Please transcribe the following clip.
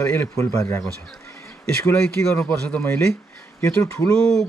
तर यसले फुल पारिरहेको छ। यसको लागि के गर्नुपर्छ त, मैले यत्रो ठुलो।